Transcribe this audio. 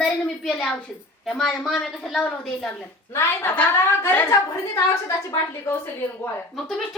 तरी मी पेले औषध. त्या माझ्या माम्या कशा लावला द्यायला लागल्या. नाही ना, मला घराच्या भरणीत औषधाची बाटली गवसली आणि गोळ्या. मग तुम्हीच.